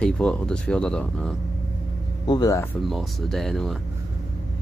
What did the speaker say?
People at Huddersfield, I don't know. We'll be there for most of the day anyway.